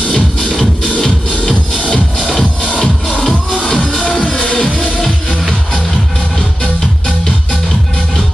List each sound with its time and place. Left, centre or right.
0.6 s music: centre